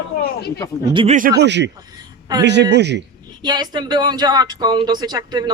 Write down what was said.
Bliżej buzi. Bliżej buzi. Ja jestem byłą działaczką dosyć aktywną.